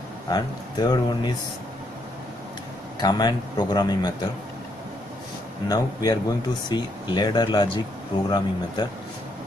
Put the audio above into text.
And third one is command programming method. Now we are going to see ladder logic programming method.